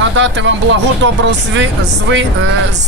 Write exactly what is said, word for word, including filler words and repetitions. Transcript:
Надати вам благу добру зви, зви, е,